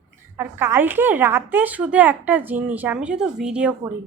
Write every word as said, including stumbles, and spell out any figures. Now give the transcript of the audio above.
আর কালকে রাতে শুধু একটা জিনিস আমি শুধু ভিডিও করি।